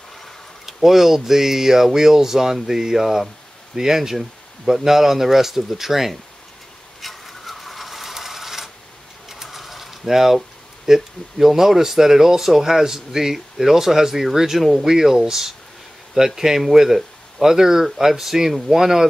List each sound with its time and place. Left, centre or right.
0.7 s speech: centre
7.0 s a sound: centre
9.3 s mechanisms: centre
10.9 s speech: centre
14.6 s speech: centre
15.0 s speech: centre